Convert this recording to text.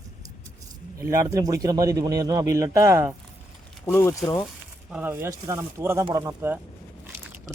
எல்லா இடத்துலையும் பிடிக்கிற மாதிரி இது பண்ணிடணும். அப்படி இல்லாட்டா புழு வச்சிரும். அதான் வேஸ்ட்டு தான், நம்ம தூரம் தான் போடணும். இப்போ.